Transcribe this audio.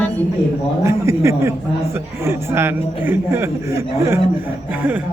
ศิลป์เอกหมอลำพี่น้องครับ สั่น ปริญญาตรีเอกหมอลำกับการ